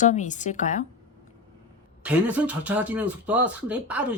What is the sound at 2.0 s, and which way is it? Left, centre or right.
Speech, centre.